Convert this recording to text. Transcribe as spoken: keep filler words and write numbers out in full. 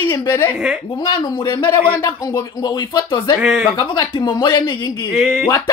Ehe. Imbere ngo umwana umuremere wenda ngo ngo wifotoze, Eh. bakavuga ati momo ye ni iyi ngiyi. Eh. Wata.